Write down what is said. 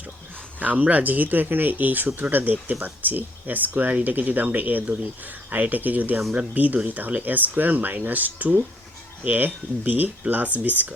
আমরা যেহেতু এখানে এই সূত্রটা দেখতে পাচ্ছি, এ স্কোয়ার, এটাকে যদি আমরা এ ধরি আর এটাকে যদি আমরা বি ধরি, তাহলে a square minus two a b plus b square।